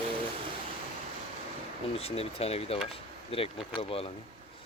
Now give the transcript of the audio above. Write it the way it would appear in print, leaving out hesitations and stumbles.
Bunun içinde bir tane vida var. Direkt motora bağlanıyor.